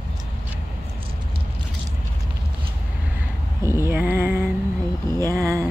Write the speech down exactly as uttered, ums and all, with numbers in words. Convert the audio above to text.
Ayan, ayan.